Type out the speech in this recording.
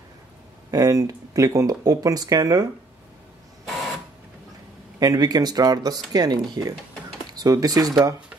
And click on the open scanner, and we can start the scanning here. So this is the